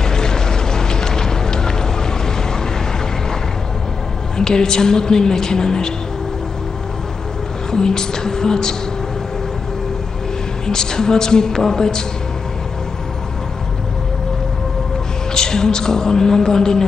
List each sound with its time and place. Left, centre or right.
0.0 s music: left
4.4 s a woman's voice: left
7.7 s a woman's voice: left
10.7 s a woman's voice: centre
15.3 s a woman's voice: left